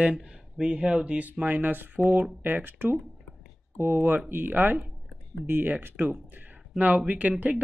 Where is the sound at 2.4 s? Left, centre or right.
Right.